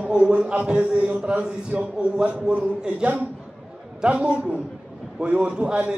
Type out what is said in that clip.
O wonu apaisé, yo transition o waɗ wonu e jam. Tammun ɗum ko yo du'ane.